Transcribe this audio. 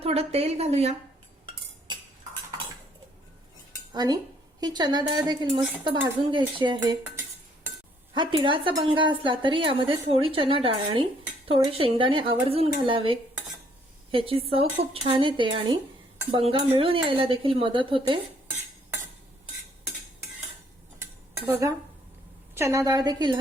थोडं तेल घालूया आणि ही चना डाळ देखील मस्त भाजून घ्यायची आहे. हा तिळाचा बंगा असला तरी यामध्ये थोडी चना डाळ आणि थोडे शेंगदाणे आवर्जून घालावे. ह्याची चव खूप छान येते आणि बंगा मिळून यायला देखील मदत होते. बघा, चना डाळ देखील.